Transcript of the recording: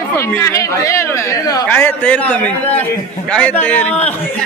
Família. Carreteiro, né? Carreteiro também. Carreteiro, hein?